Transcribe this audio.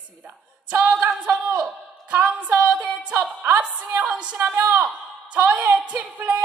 저 강선우 강서대첩 압승에 헌신하며 저의 팀플레이.